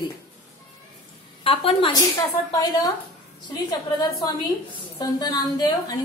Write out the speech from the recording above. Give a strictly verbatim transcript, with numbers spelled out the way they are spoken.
आपण मागील तासात पाहिलं श्री चक्रधर स्वामी, संत नामदेव आणि.